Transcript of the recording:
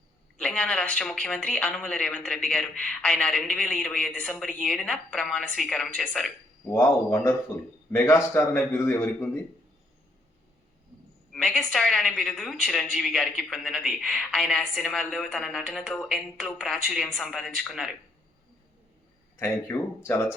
తెలంగాణ రాష్ట్ర ముఖ్యమంత్రి అనుముల రేవంత్ రెడ్డి గారు. ఆయన 2020 డిసెంబర్ 7న ప్రమాణ స్వీకారం చేశారు. Wow, wonderful. Megastar అనే బిరుదు ఎవరికి ఉంది? మెగాస్టార్ అనే బిరుదు చిరంజీవి గారికి పొందినది. ఆయన సినిమాల్లో తన నటనతో ఎంతో ప్రాచుర్యం సంపాదించుకున్నారు. Thank you. చాలా.